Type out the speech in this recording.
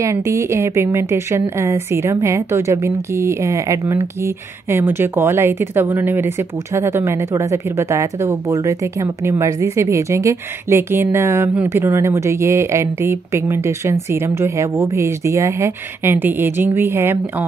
Anti pigmentation serum है। तो जब इनकी एडमिन की मुझे कॉल आई थी तो तब उन्होंने मेरे से पूछा था, तो मैंने थोड़ा सा फिर बताया था, तो वो बोल रहे थे कि हम अपनी मर्ज़ी से भेजेंगे, लेकिन फिर उन्होंने मुझे ये anti pigmentation serum जो है वो भेज दिया है। एंटी एजिंग भी है।